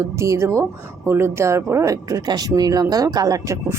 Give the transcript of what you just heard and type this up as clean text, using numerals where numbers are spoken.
দিয়ে দেবো। হলুদ দেওয়ার পরও একটু কাশ্মীরি লঙ্কা দেবো, কালারটা খুব।